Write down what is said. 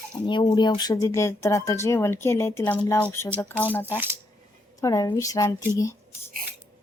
आणि एवढी औषध दिली तर आता जेवण केलं आहे तिला, म्हणलं औषधं खाऊन आता थोडा वेळ विश्रांती घे.